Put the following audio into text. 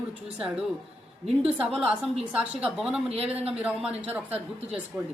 చూశాడు. నిండు సభలో అసెంబ్లీ సాక్షిగా భువనమ్మని ఏ విధంగా మీరు అవమానించారో ఒకసారి గుర్తు చేసుకోండి.